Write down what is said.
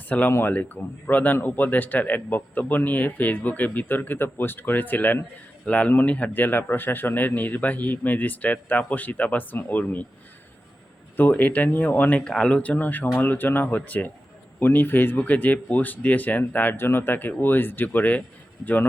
আসসালামু আলাইকুম। প্রধান উপদেষ্টার এক বক্তব্য নিয়ে ফেসবুকে বিতর্কিত পোস্ট করেছিলেন লালমনিরহাট জেলা প্রশাসনের নির্বাহী ম্যাজিস্ট্রেট তাপসী তাবাসসুম উর্মি। তো এটা নিয়ে অনেক আলোচনা সমালোচনা হচ্ছে। উনি ফেসবুকে যে পোস্ট দিয়েছেন তার জন্য তাকে ওএসডি করে।